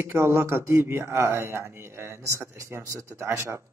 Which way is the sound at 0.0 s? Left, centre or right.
Right.